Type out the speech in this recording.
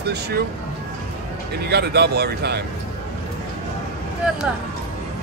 This shoe, and you got to double every time. Good luck.